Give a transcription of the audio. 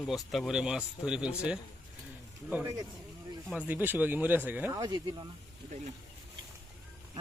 বস্তা ভরে মাছ ধরে ফেলছে। মাছ দিয়ে বেশিরভাগই মরে আছে, হ্যাঁ। আওয়াজই দিল না।